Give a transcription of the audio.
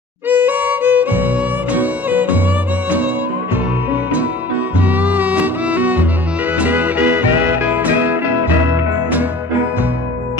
(no speech)